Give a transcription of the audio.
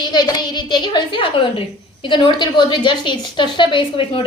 ಈಗ ಇದನ್ನ ಈ ರೀತಿಯಾಗಿ ಹೊಳಸಿ ಹಾಕೊಳ್ಳೋಣ್ರಿ. ಈಗ ನೋಡ್ತಿರ್ಬೋದ್ರಿ, ಜಸ್ಟ್ ಇಷ್ಟಷ್ಟ ಬೇಯಿಸ್ಕೋಬೇಕು ನೋಡ್ರಿ.